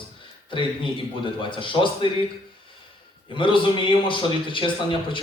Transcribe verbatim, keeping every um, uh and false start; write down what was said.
Три дні і буде двадцять шостий рік. І ми розуміємо, що літочислення почалося.